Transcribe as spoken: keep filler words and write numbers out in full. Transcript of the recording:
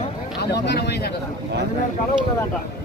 ఆ మొక్కన పోయిందట.